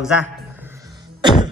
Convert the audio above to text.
Ra.